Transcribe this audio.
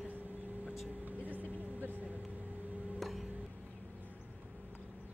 अच्छा। इधर से भी नहीं, उधर से।